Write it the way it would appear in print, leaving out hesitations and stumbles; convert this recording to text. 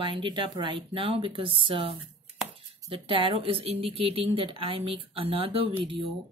Wind it up right now because the tarot is indicating that I make another video.